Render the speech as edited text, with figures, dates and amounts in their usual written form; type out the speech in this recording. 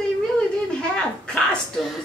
They really didn't have costumes.